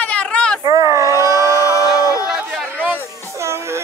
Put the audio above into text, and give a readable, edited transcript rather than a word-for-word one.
De arroz. ¡Oh! De arroz.